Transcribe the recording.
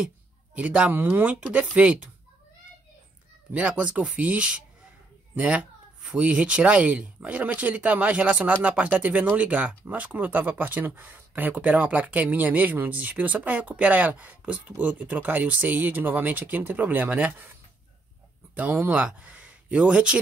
Ele dá muito defeito. Primeira coisa que eu fiz, né, foi retirar ele. Mas geralmente ele tá mais relacionado na parte da TV não ligar. Mas como eu tava partindo para recuperar uma placa que é minha mesmo, um desespero, só para recuperar ela. Depois eu trocaria o CI de novamente aqui, não tem problema, né? Então vamos lá. Eu retirei.